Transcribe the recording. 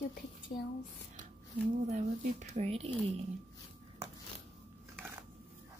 Do pigtails. Oh, that would be pretty.